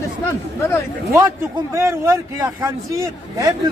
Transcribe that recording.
What to compare work يا خنزير يا ابن.